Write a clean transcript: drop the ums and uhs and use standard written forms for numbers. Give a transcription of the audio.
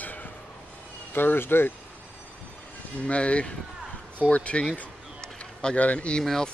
Thursday, May 14th, I got an email.